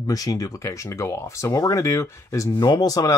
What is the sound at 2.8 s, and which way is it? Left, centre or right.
Speech, left.